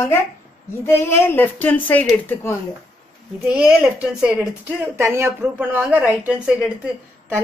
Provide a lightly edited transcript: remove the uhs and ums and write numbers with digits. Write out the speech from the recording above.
இதையே left hand side எடுத்துக்குவாங்க. இதையே left hand side எடுத்துட்டு தனியாக ப்ரூவ் பண்ணுவாங்க. Right hand side எடுத்து.